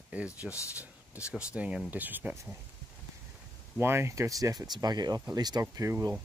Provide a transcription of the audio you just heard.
Is just disgusting and disrespectful. Why go to the effort to bag it up? At least dog poo will